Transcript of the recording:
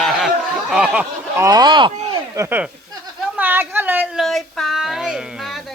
อ๋อ ก็มาก็เลยไปมาแต่